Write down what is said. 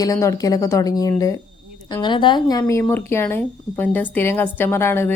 തുടക്കലൊക്കെ തുടങ്ങിയിട്ടുണ്ട്. അങ്ങനെ ഇതാ ഞാൻ മീൻ മുറിക്കുകയാണ്. ഇപ്പോൾ എന്റെ സ്ഥിരം കസ്റ്റമറാണിത്.